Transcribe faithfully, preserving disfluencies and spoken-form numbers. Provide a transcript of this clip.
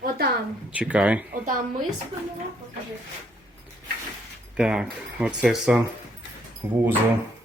Отам. Чекай. Отам ми спимо. Покажи. Так, оце санвузол.